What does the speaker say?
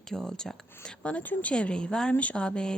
olacak. Bana tüm çevreyi vermiş. AB.